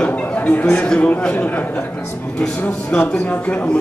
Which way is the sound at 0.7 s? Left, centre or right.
Centre.